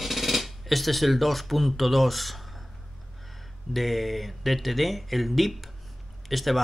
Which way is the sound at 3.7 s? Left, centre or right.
Centre.